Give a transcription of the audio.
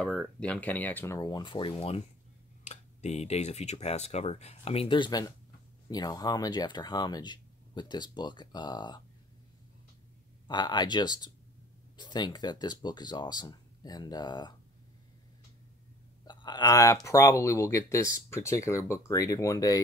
The Uncanny X-Men number 141, the Days of Future Past cover. I mean, there's been, you know, homage after homage with this book. I just think that this book is awesome. And I probably will get this particular book graded one day.